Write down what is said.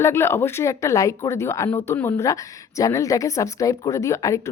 লাগলে অবশ্যই একটা লাইক করে দিও, আর নতুন বন্ধুরা চ্যানেলটাকে সাবস্ক্রাইব করে দিও, আর একটু।